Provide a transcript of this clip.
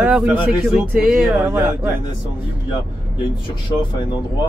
Une sécurité, voilà, il y a un incendie ou il y a une surchauffe à un endroit.